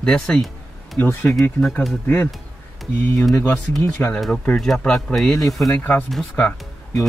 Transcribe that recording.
Desce aí. Eu cheguei aqui na casa dele e o negócio é o seguinte, galera, eu perdi a placa pra ele e fui lá em casa buscar. E eu